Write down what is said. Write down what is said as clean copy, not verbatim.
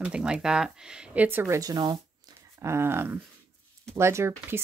Something like that. It's original. Ledger piece.